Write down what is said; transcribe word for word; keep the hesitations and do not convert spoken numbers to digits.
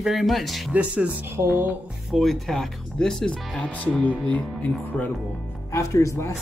Very much. This is Paul Foytack. This is absolutely incredible. After his last